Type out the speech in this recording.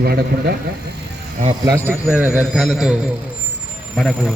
వాడకుండా ఆ ప్లాస్టిక్ వ్యర్థాలతో మనకు.